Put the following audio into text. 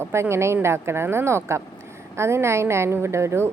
അപ്പോൾ എങ്ങനെ ഉണ്ടാക്കണമെന്ന് നോക്കാം. അതിനായി ഞാനിവിടെ ഒരു